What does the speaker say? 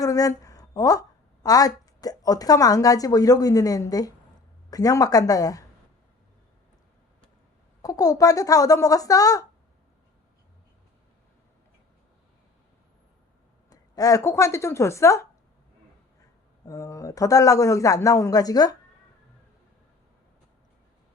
그러면 어? 아, 어떻게 하면 안 가지? 뭐 이러고 있는 애인데 그냥 막 간다 야. 코코 오빠한테 다 얻어먹었어? 에, 코코한테 좀 줬어? 어, 더 달라고 여기서 안 나오는 거야 지금?